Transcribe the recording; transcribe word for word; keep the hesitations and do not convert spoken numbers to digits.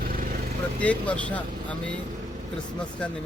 प्रत्येक वर्षा आम्ही क्रिसमसच्या निमित्ताने.